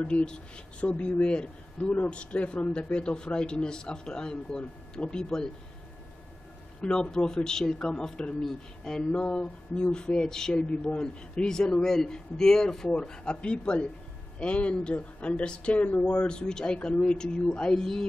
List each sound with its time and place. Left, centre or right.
0.1 s a man's voice: centre
6.8 s a man's voice: centre
15.8 s a man's voice: left; by 18.0 s centre